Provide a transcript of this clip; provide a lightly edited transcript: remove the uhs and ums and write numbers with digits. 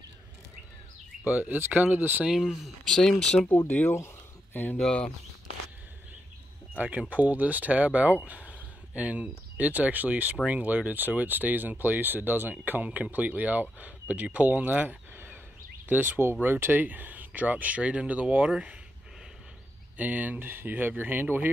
But it's kind of the same simple deal, and I can pull this tab out, and it's actually spring loaded, so it stays in place. It doesn't come completely out, but you pull on that, this will rotate, drop straight into the water, and you have your handle here.